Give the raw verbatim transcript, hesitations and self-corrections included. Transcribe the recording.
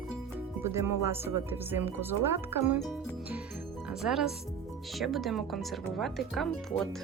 Будемо ласувати взимку з оладками. А зараз ще будемо консервувати компот.